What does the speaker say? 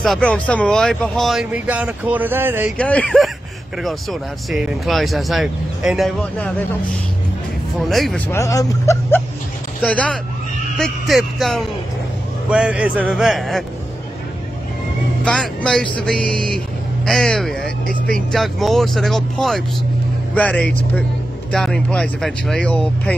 So I've been on Summerway behind me round the corner there, there you go. Gonna go and sort now to see it in closer. So in there right now, they've fallen over as well. So that big dip down where it is over there, that most of the area, it's been dug more, so they've got pipes ready to put down in place eventually, or paint.